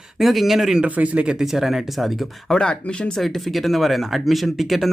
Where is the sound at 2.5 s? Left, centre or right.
Left.